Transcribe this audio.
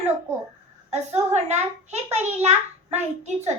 नको. असं होणार हे परीला माहितीच होतं.